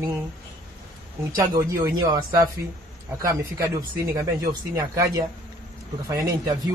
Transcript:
Mchaga ujio wenyewe wa Wasafi, akawa amefika hadi ofisini, nikamwambia njoo ofisini, akaja tukafanya naye interview.